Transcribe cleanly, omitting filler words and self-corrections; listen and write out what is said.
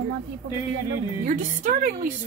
I want people to be alone. You're disturbingly.